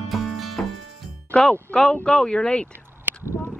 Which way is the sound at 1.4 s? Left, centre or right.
Centre.